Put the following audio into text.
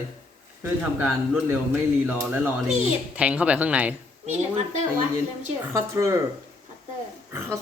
เพื่อทำการรวดเร็วไม่รีรอและรอรี มีด แทงเข้าไปข้างใน มีดหรือคัตเตอร์วะ ใจเย็น ลืมชื่อ คัตเตอร์ คัตเตอร์